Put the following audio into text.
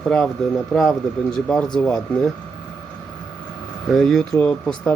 Naprawdę, naprawdę będzie bardzo ładny. Jutro postaram